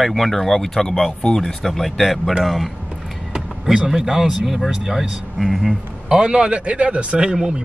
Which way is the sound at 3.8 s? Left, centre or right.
Centre.